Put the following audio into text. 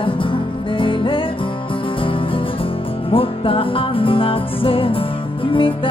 Teille, mutta annat sen, mitä.